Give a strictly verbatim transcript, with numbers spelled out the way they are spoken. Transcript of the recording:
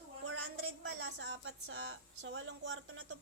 four hundred pala sa apat sa, sa walong kwarto na to.